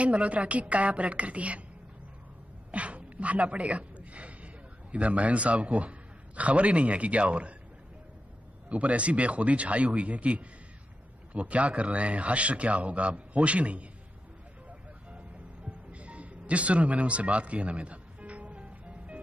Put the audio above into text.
मल्होत्रा की काया पलट कर दी है, मानना पड़ेगा। इधर महन साहब को खबर ही नहीं है कि क्या हो रहा है। ऊपर ऐसी बेखुदी छाई हुई है कि वो क्या कर रहे हैं, हश्र क्या होगा, होश ही नहीं है। जिस सुर में मैंने उनसे बात की है ना मेधा,